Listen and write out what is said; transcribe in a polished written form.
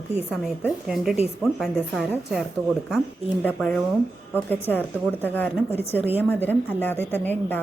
ഈ സമയത്ത് 2 ടീസ്പൂൺ പഞ്ചസാര ചേർത്ത് കൊടുക്കാം. ഈന്തപ്പഴവും ഒക്കെ ചേർത്ത് കൊടുത്ത കാരണം ഒരു ചെറിയ മധുരം അല്ലാതെ തന്നെ ഉണ്ടാവും.